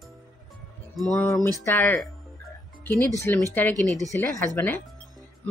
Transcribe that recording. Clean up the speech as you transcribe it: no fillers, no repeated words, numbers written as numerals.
মোৰ মিষ্টাৰ কিনি দিছিলে, মিষ্টাৰে কিনি দিছিলে, হাজবেণ্ডে।